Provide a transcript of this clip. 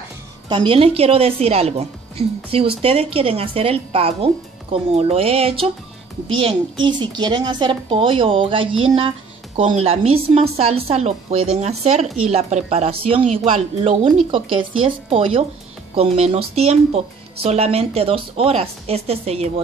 También les quiero decir algo. Si ustedes quieren hacer el pavo, como lo he hecho, bien. Y si quieren hacer pollo o gallina, con la misma salsa lo pueden hacer y la preparación igual. Lo único que si es pollo, con menos tiempo, solamente 2 horas. Este se llevó.